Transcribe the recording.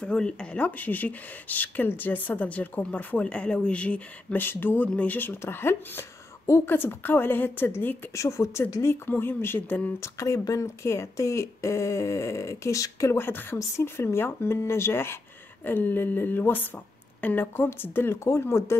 للأعلى باش يجي الشكل ديال الصدر ديالكم مرفوع للأعلى ويجي مشدود ما يجيش مترهل. وكتبقاو على هذا التدليك. شوفوا التدليك مهم جدا، تقريبا كيعطي كيشكل واحد 50% من نجاح الوصفة، انكم تدلكوا لمدة.